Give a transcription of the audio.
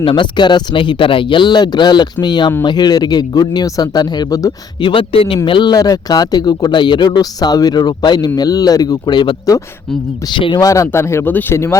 ನಮಸ್ಕಾರ ಸ್ನೇಹಿತರ, ಎಲ್ಲ ಗೃಹಲಕ್ಷ್ಮಿಯ ಮಹಿಳೆಯರಿಗೆ ಗುಡ್ ನ್ಯೂಸ್ ಅಂತ ಹೇಳ್ಬೋದು. ಇವತ್ತೇ ನಿಮ್ಮೆಲ್ಲರ ಖಾತೆಗೂ ಕೂಡ 2000 ರೂಪಾಯಿ ನಿಮ್ಮೆಲ್ಲರಿಗೂ ಕೂಡ ಇವತ್ತು ಶನಿವಾರ ಅಂತ ಹೇಳ್ಬೋದು. ಶನಿವಾರ.